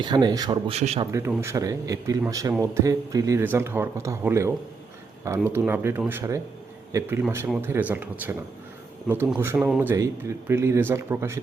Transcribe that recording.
এখানে সর্বশেষ আপডেট অনুসারে এপ্রিল মাসের মধ্যে প্রিলি রেজাল্ট হওয়ার কথা হলেও নতুন আপডেট অনুসারে এপ্রিল মাসের মধ্যে রেজাল্ট হচ্ছে না। নতুন ঘোষণা অনুযায়ী প্রিলি রেজাল্ট প্রকাশিত।